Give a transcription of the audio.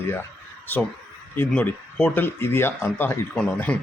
So ಇದು ನೋಡಿ, hotel ಇದೆಯಾ ಅಂತ ಇಟ್ಕೊಂಡವನೆ.